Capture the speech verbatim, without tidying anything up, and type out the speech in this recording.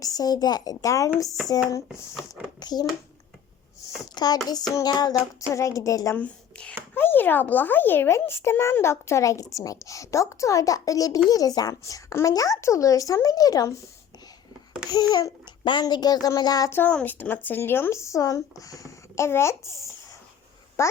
Bir şey de der misin? Bakayım. Kardeşim gel doktora gidelim. Hayır abla hayır, ben istemem doktora gitmek. Doktorda ölebiliriz hem. Ameliyat olursam ölürüm. Ben de göz ameliyatı olmuştum, hatırlıyor musun? Evet.